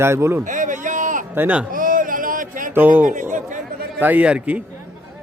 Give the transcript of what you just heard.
যায় বলুন, তাই না? তো তাই আর কি।